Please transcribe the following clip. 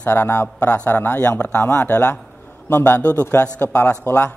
Sarana prasarana yang pertama adalah membantu tugas kepala sekolah.